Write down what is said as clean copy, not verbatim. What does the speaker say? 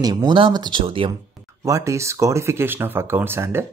ഇനി മൂന്നാമത്തെ ചോദ്യം, what is codification of accounts and